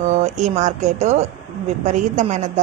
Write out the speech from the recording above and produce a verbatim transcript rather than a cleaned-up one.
ఈ మార్కెట్ విపరీతమైన.